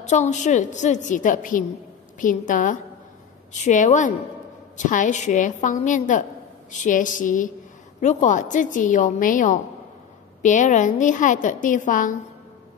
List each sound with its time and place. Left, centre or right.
0.0 s a woman's voice: left